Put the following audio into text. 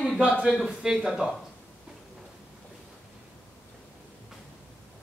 We got rid of theta dot.